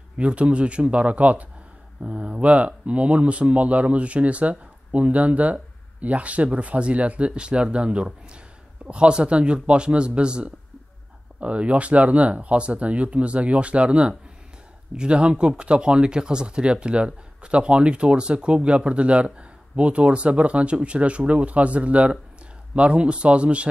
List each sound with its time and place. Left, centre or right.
0.2 s speech: right